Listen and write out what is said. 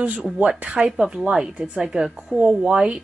What type of light. It's like a cool white.